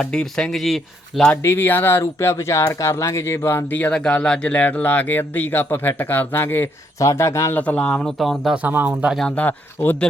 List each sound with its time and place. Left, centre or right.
0.0 s speech: centre
1.4 s speech: left
3.7 s speech: left
7.0 s speech: left
7.5 s speech: centre
8.2 s speech: centre
8.5 s speech: right
9.1 s speech: centre